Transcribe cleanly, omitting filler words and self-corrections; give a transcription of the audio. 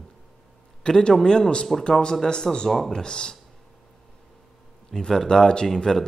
Crede ao menos por causa destas obras. Em verdade, em verdade,